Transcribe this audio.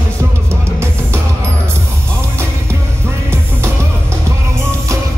Show us how to make the dollar earn. All we need is good green and some blue. Try to one show us.